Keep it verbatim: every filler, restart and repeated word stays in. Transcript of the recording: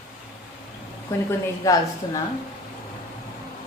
కొన్ని కొన్ని వేసి కాలుస్తున్నా.